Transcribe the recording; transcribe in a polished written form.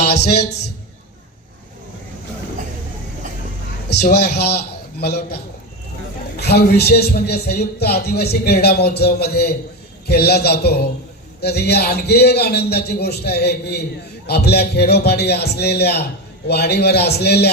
असेच शिवाय हा मला वाटतं हा विशेष म्हणजे संयुक्त आदिवासी क्रीडा महोत्सवामध्ये खेळला जातो. तर ही आणखी एक आनंदाची गोष्ट आहे की आपल्या खेडोपाडी असलेल्या वाडीवर असलेल्या.